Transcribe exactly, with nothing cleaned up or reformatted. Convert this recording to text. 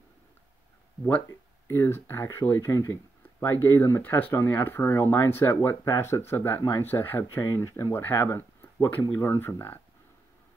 What is actually changing? If I gave them a test on the entrepreneurial mindset, what facets of that mindset have changed and what haven't? What can we learn from that?